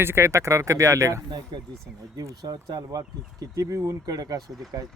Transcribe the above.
काही तक्रार कधी आले का? अजिबात नाही, कधीच नाही. दिवसा चालवा, किती बी ऊन कडक असू दे, काय.